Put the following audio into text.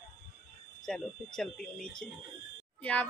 चलो फिर चलती हूँ नीचे। यहाँ।